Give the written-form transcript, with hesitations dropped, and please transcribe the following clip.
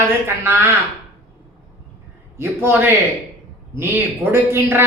கண்ணா, இப்போது நீ கொடுக்கின்ற